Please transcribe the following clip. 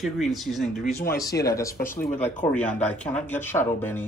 Green seasoning. The reason why I say that, especially with like coriander, I cannot get shadow Benny.